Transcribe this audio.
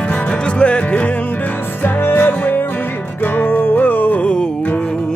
Just let him decide where we go.